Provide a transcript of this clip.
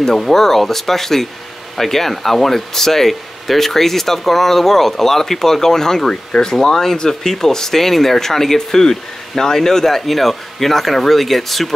The world, especially, again, I want to say, there's crazy stuff going on in the world. A lot of people are going hungry. There's lines of people standing there trying to get food. Now, I know that, you know, you're not going to really get super